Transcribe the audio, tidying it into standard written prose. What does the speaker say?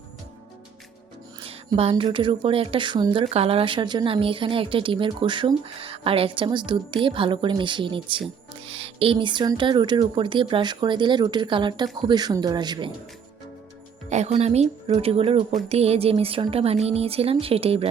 বান রুটির উপরে একটা সুন্দর কালার আসার জন্য আমি এখানে একটা ডিমের কুসুম আর এক চামচ দুধ দিয়ে ভালো করে মিশিয়ে নিচ্ছি। এই মিশ্রণটা রুটির উপর দিয়ে ব্রাশ করে দিলে রুটির কালারটা খুবই সুন্দর আসবে। এখন আমি রুটিগুলোর উপর দিয়ে যে মিশ্রণটা বানিয়ে নিয়েছিলাম সেটাই ব্রাশ।